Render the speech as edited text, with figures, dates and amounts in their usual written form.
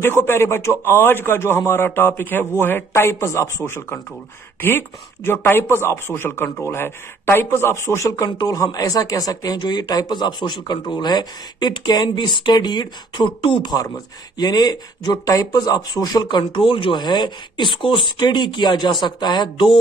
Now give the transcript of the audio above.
देखो प्यारे बच्चों, आज का जो हमारा टॉपिक है वो है types of social control. ठीक, जो types of social control है, types of social control हम ऐसा कह सकते हैं, जो ये types of social control है, it can be studied through two forms। यानी जो types of social control जो है, इसको स्टडी किया जा सकता है दो।